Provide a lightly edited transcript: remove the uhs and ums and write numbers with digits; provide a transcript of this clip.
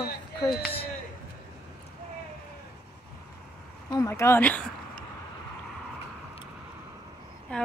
Crates. Oh my god.